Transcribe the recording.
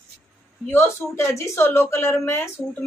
यो suit है जी solo colour में, suit.